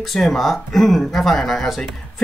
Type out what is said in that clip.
ရဲ့မှာ FINISH.